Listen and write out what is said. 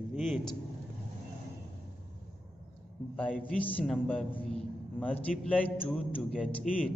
8. By which number we multiply 2 to get 8?